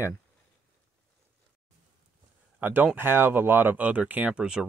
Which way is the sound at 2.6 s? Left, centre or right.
Right.